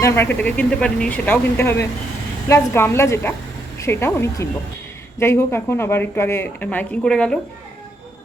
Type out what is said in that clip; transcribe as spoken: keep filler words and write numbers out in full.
Market থেকে কিনতে পারিনি, সেটাও কিনতে হবে, প্লাস গামলা যেটা সেটাও আমি কিনবো। যাই হোক, এখন আবার একটু আগে মাইকিং করে গেল।